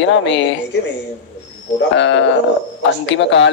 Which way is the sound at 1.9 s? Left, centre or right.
Left.